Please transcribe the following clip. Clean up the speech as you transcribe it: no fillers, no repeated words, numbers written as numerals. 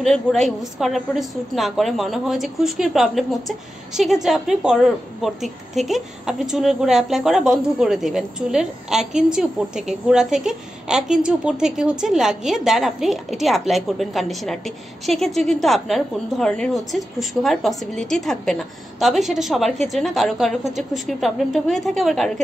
চুলের গোড়ায় ইউজ করার পরে স্যুট না করে, মনে হয় যে খুশকির প্রবলেম হচ্ছে, সেক্ষেত্রে আপনি পরবর্তী থেকে আপনি চুলের গোড়ায় অ্যাপ্লাই করা বন্ধ করে দেবেন। চুলের 1 ইঞ্চি উপর থেকে, গোড়া থেকে 1 ইঞ্চি উপর থেকে হচ্ছে লাগিয়ে দেন আপনি এটি অ্যাপ্লাই করবেন কন্ডিশনারটি। সেক্ষেত্রে কিন্তু আপনার কোনো ধরনের হচ্ছে খুশকি হওয়ার পসিবিলিটি থাকবে না। তবে সেটা সবার ক্ষেত্রে না, কারো কারোর ক্ষেত্রে খুশকির প্রবলেমটা হয়ে থাকে, আবার কারোর ক্ষেত্রে।